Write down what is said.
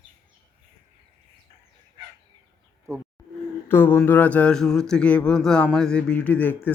তো বন্ধুরা, যারা শুরু থেকে এই পর্যন্ত আমার যে ভিডিওটি দেখতে।